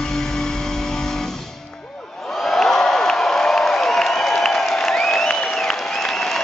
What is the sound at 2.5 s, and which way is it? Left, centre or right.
Crowd, centre.